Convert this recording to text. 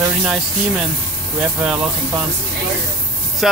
Very nice team and we have lots of fun.